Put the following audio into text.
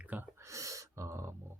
뭐.